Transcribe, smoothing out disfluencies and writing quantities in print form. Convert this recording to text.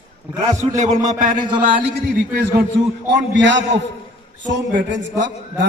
Grassroot लेभलमा प्यारेन्ट्सहरूलाई अलिकति request गर्छु on behalf of Som Veterans Club.